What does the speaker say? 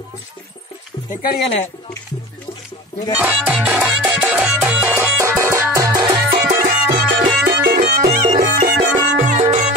ఎక్కడికి?